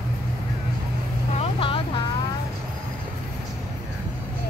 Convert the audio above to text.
Thở thở thở.